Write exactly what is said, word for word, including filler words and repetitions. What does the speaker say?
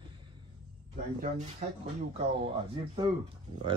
Dành cho những khách có nhu cầu ở riêng tư. Gọi.